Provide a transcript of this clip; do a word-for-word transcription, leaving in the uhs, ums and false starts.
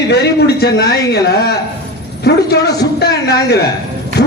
வெறி முடிச்ச நாய்ங்களை புடிச்சோட சுட்டா என்னங்கிற.